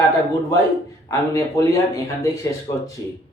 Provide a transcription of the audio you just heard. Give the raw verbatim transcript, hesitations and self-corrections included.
Tata, good bye. আমি Napoleon, এখান থেকেই শেষ করছি।